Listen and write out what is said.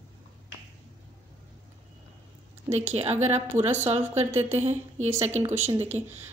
देखिए अगर आप पूरा सॉल्व कर देते हैं, ये सेकंड क्वेश्चन देखिए।